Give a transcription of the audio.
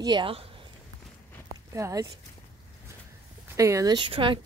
Yeah, guys. And this track